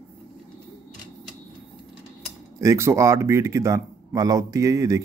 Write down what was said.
108 beat की दान माला होती है ये। देखिए।